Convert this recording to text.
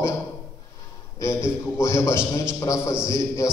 Teve que correr bastante para fazer.